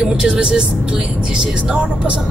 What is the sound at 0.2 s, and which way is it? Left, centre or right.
Speech, centre.